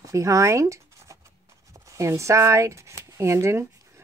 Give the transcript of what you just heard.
Behind, inside, and in.